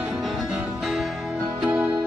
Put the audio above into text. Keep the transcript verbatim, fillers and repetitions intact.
(no speech)